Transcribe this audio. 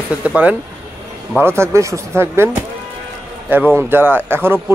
ফেলতে পারেন। ভালো থাকবেন, সুস্থ থাকবেন এবং যারা এখনও।